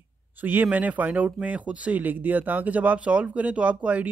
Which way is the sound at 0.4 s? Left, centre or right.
Right.